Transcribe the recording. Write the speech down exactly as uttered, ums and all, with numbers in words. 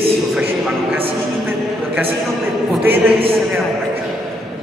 Facevano casini per, casino per poter essere abbracciati.